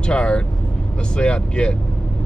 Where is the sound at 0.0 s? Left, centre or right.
Left.